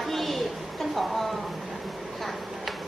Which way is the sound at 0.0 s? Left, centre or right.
Centre.